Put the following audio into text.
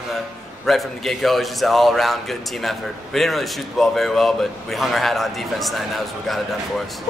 Right from the get-go, it was just an all-around good team effort. We didn't really shoot the ball very well, but we hung our hat on defense tonight, and that was what got it done for us.